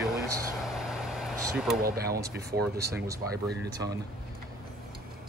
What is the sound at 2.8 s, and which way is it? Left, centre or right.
Speech, centre.